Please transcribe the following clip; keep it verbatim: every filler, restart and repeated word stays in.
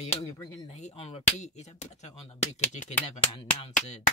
Yo, you're bringing the heat on repeat. It's a better on the beat 'cause you can never announce it.